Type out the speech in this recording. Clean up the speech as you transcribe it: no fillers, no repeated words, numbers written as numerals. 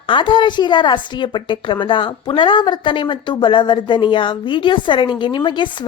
ಆಧಾರಶೀಲ ರಾಷ್ಟ್ರೀಯ ಪಠ್ಯಕ್ರಮದ ಪುನರಾವರ್ತನೆ ಮತ್ತು ಬಲವರ್ಧನೆಯ ವಿಡಿಯೋ ಸರಣಿಗೆ ನಿಮಗೆ.